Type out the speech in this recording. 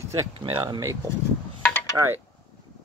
Thick, made out of maple. All right.